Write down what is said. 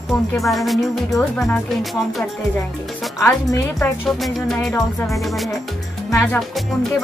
उनके बारे में न्यू वीडियोस बना के इन्फॉर्म करते जाएंगे। सो आज मेरी पेट शॉप में जो नए डॉग्स अवेलेबल है, मैं आज आपको उनके